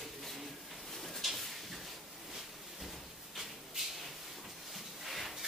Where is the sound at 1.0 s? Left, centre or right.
Centre.